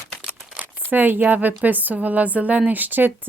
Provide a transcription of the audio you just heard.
Це я виписувала зелений щит.